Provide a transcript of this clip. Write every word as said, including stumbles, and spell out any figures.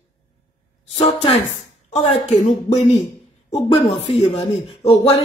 Sometimes, all I can ugbeni, ugbeni wa fi yemani, o wani.